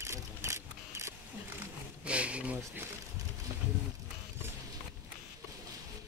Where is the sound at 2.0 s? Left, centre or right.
Centre.